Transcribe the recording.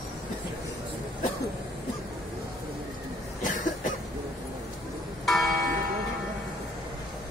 (no speech)